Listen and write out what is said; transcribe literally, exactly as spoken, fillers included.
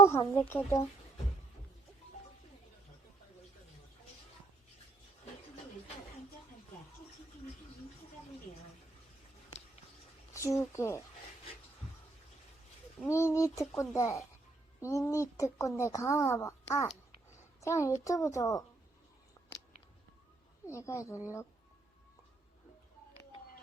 검색해도 유튜브에서 반짝반짝 칙칙핑핑 찾아보네요. 지우개 미니 특공대 미니 특공대 강화반. 아, 제가 유튜브죠. 이걸 눌러.